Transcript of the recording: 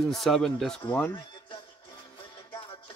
Season 7, Disc 1.